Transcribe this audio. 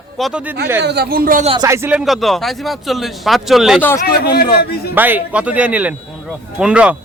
কত দিয়ে দিলেন? 15,000। চাইছিলেন কত? চাইছি 45। 45। 10 করে 15। ভাই কত দিয়ে নিলেন? 15।